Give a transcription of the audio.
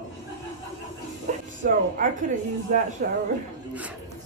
So I couldn't use that shower.